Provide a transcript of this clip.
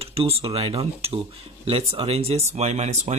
to 2, so write down 2. Let's arrange this. Y minus 1.